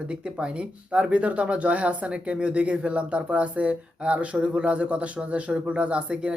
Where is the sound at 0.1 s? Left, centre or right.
Right.